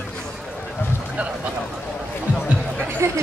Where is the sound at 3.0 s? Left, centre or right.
Right.